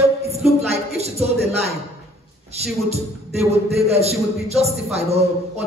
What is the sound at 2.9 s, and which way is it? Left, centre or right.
Speech, right.